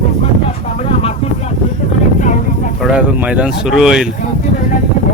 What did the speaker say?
थोड्या वेळात मैदान सुरू होईल.